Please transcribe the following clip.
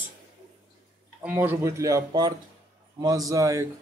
А может быть, леопард, мозаик.